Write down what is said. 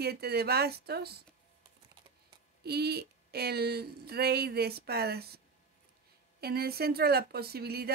7 de bastos y el rey de espadas. En el centro la posibilidad.